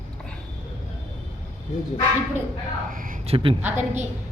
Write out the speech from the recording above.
ఇప్పుడు చెప్పింది. అతనికి.